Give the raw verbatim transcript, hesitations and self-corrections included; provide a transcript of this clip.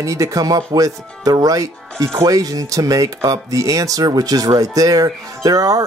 I need to come up with the right equation to make up the answer, which is right there. There are